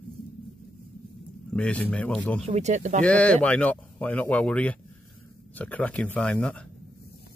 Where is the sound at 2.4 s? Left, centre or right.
Right.